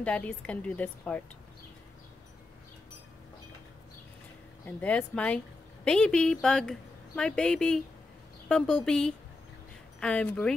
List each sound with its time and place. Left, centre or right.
0.0 s speech: centre
4.6 s speech: centre